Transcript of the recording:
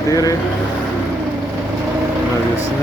4. Навісне.